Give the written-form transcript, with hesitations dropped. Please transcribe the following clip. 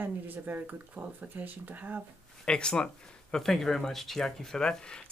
And it is a very good qualification to have. Excellent. Well, thank you very much, Tiaki, for that.